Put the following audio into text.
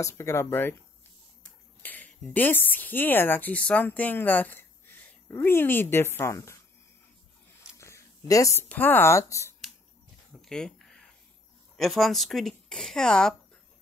Let's pick it up, right? This here is actually something that really different. This part, okay, if I unscrew the cap,